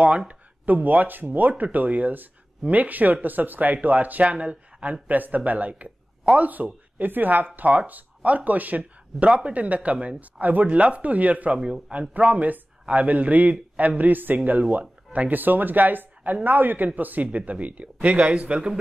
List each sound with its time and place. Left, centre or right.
0.3 s speech: right
5.0 s speech: right